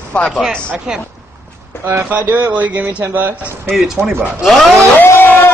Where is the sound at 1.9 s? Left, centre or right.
Right.